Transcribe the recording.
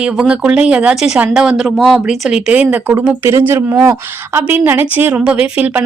இவங்களுக்குள்ள ஏதாச்சும் சண்டை வந்துருமோ அப்படின்னு சொல்லிட்டு இந்த குடும்பம் பிரிஞ்சிருமோ அப்படின்னு நினச்சி ரொம்பவே ஃபீல் பண்ண.